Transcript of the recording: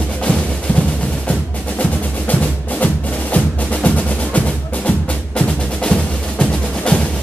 (no speech)